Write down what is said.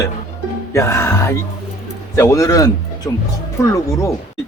야, 자, 오늘은 좀 커플룩으로.